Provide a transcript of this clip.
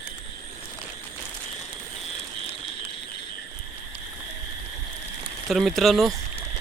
तर मित्रांनो.